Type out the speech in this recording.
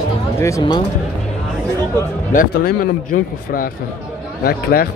Deze man blijft alleen maar om jonko vragen. Hij krijgt.